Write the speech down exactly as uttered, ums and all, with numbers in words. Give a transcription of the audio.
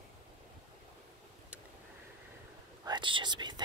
Let's just be